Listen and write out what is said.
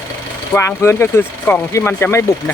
วางพื้นก็คือกล่องที่มันจะไม่บุบนะ